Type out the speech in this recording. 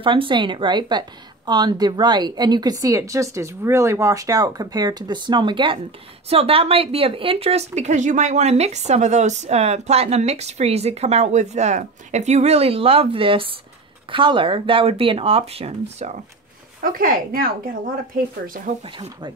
If I'm saying it right, but on the right, and you could see it just is really washed out compared to the Snowmageddon. So that might be of interest because you might want to mix some of those Platinum Mix Freeze and come out with, if you really love this color, that would be an option. So, okay, now we got a lot of papers. I hope I don't like